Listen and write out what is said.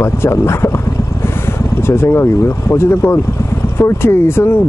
맞지 않나 제 생각이고요. 어찌됐건 48은.